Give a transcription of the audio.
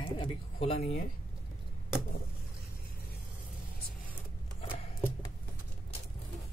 अभी खोला नहीं है। और।